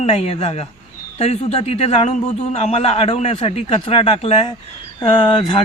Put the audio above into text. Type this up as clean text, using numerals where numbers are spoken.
नाही आहे जागा, तरीसुद्धा तिथे जाणून बुजून आम्हाला अडवण्यासाठी कचरा टाकला आहे, झाड.